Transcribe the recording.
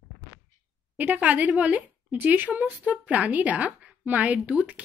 এটা কাদের বলে? যে সমস্ত প্রাণীরা মায়ের দুধ